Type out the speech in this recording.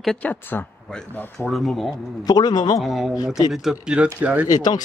4x4. Ouais, bah pour le moment. Pour le moment. On attend les top pilotes qui arrivent. Et tant que